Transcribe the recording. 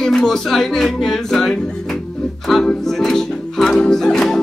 Muss ein Engel sein. Haben sie nicht, haben sie nicht.